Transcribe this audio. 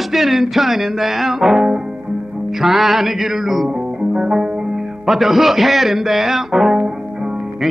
Twisting and turning down, trying to get loose. But the hook had him down. And